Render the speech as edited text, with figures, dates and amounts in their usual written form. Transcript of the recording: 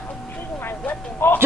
I'm choosing my weapon.